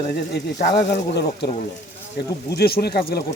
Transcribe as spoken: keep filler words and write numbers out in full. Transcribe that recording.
এই টাকা গোটা রক্তের বললো, একটু বুঝে শুনে কাজগুলো করতে।